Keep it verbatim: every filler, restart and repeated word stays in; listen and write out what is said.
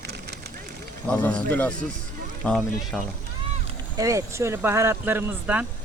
Kazasız belasız. Amin inşallah. Evet, şöyle baharatlarımızdan.